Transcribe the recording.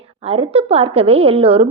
அறுத்து பார்க்கவே எல்லோரும்.